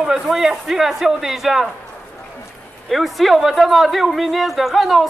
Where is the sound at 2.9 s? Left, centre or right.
Centre.